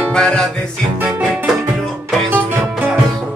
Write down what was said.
Para decirte que tuyo es mi ocaso.